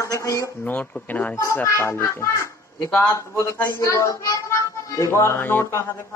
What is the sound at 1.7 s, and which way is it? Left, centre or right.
A child's voice, left.